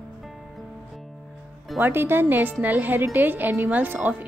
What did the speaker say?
What is the national heritage animals of